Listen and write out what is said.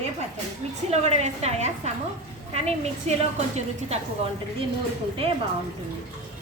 పచ్చడి మిక్సీలో కూడా వేస్తాము, కానీ మిక్సీలో కొంచెం రుచి తక్కువగా ఉంటుంది, నూరుకుంటే బాగుంటుంది.